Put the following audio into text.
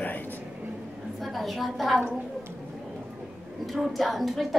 Saka zvadaro ndinoita.